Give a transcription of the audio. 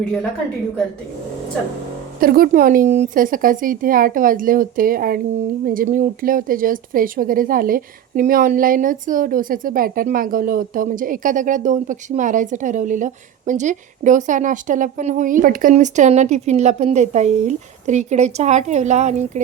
व्हिडिओला कंटिन्यू करते. चला तर गुड मॉर्निंग. सकाळचे इथे 8 वाजले होते आणि म्हणजे मी उठले होते, जस्ट फ्रेश वगैरे झाले आणि मी ऑनलाईनच डोस्याचं बॅटर मागवलं होतं. म्हणजे एका दगडात दोन पक्षी मारायचं ठरवलेलं, म्हणजे डोसा नाश्त्याला पण होईल, पटकन मिस्टरांना टिफिनला पण देता येईल. तर इकडे चहा ठेवला आणि इकडे.